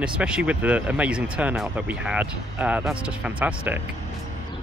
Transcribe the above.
Especially with the amazing turnout that we had, that's just fantastic.